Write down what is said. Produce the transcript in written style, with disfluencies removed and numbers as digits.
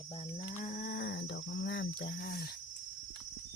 บ้านนา ดอกงามๆ จ้า